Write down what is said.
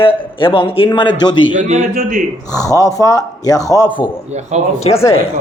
এবং ইন মানে যদি, মানে যদি, খাফা ইয়াখাফু, ঠিক আছে?